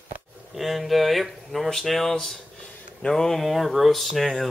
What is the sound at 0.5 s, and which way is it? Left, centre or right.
Speech, centre.